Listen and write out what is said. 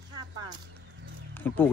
ให้ปลูก